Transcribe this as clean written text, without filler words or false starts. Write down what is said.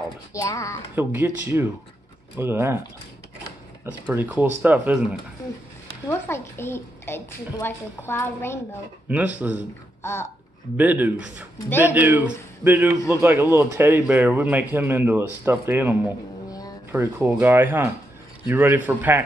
Yeah. He'll get you. Look at that. That's pretty cool stuff, isn't it? He looks like it's like a cloud rainbow. And this is Bidoof. Bidoof. Bidoof looked like a little teddy bear. We make him into a stuffed animal. Yeah. Pretty cool guy, huh? You ready for pack